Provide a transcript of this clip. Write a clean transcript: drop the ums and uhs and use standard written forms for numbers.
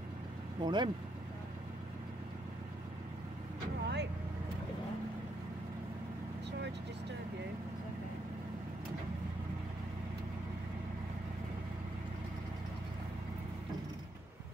Morning. All right. Sorry to disturb you. It's okay.